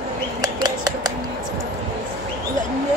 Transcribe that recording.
Got